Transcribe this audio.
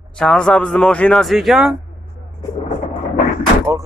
Shahrisabzni mashinasi ekan.